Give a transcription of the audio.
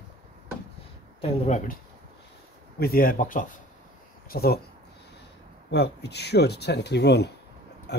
Down the road with the airbox off. So I thought, well, it should technically run.